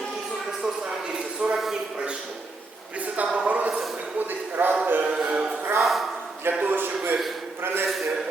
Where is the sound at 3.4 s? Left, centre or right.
Right.